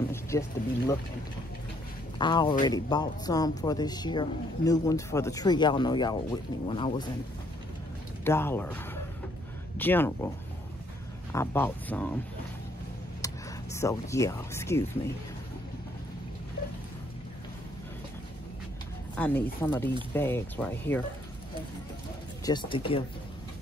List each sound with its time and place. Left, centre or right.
0.1 s speech: centre
2.1 s a man's voice: centre
8.2 s a man's voice: centre
11.3 s a man's voice: centre
13.2 s speech: centre
19.1 s a man's voice: centre
22.4 s a man's voice: centre